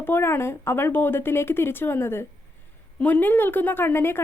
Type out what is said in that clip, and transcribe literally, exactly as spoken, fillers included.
പ്പോഴാണ് അവൾ ബോധത്തിലേക്ക് തിരിച്ചു വന്നത്. മുന്നിൽ നിൽക്കുന്ന കണ്ണനെ.